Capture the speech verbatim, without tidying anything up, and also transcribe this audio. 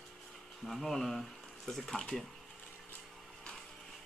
然后呢，这是卡片。